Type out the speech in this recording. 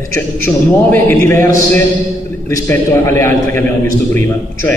Cioè, sono nuove e diverse rispetto alle altre che abbiamo visto prima. Cioè,